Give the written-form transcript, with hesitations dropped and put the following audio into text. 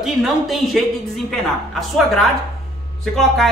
Que não tem jeito de desempenar. A sua grade, você colocar